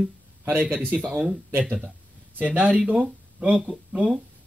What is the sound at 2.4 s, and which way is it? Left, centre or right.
Speech, right.